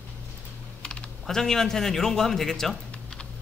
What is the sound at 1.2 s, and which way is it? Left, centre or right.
A man's voice, centre.